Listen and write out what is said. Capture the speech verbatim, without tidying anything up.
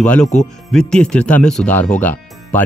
वालों को वित्तीय स्थिरता में सुधार होगा।